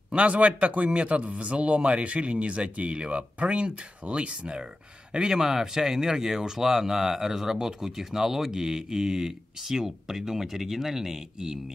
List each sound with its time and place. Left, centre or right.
0.1 s speech: right; by 11.6 s centre